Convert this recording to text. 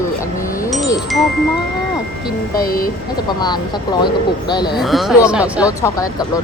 อันนี้ชอบมากกินไปน่าจะประมาณสัก100กระปุกได้เลย รวมแบบรสช็อกโกแลตกับรส